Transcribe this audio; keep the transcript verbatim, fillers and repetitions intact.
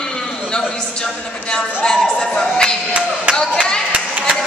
Nobody's jumping up and down for that except for me, okay? And